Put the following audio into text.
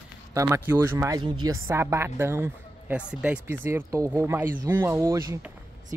Tamo aqui hoje mais um dia sabadão. S10 Piseiro torrou mais uma hoje.